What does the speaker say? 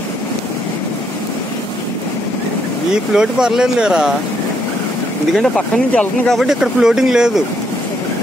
ఈ ఫ్లోట్ పర్లేదు లేరా, ఎందుకంటే పక్క నుంచి వెళ్తుంది కాబట్టి ఇక్కడ ఫ్లోటింగ్ లేదు.